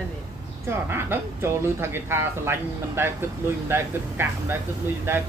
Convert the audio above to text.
ចុះណាដឹងចូលលឺថាគេថាស្រឡាញ់មិនដែលគិតលុយមិនដែលគិតកាក់មិនដែលគិតលុយមិនដែល។